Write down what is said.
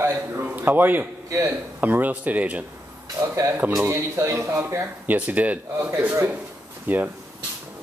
Hi. How are you? Good. I'm a real estate agent. Okay. Did Andy tell you to come up here? Yes, he did. Okay, great. Yeah.